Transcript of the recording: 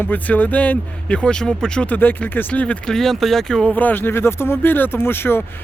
Мабуть, цілий день і хочемо почути декілька слів від клієнта, як його враження від автомобіля, тому що.